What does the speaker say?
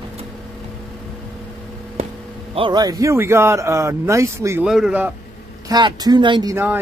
All right, here we got a nicely loaded up Cat 299.